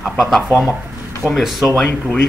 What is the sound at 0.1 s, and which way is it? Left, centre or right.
Speech, centre.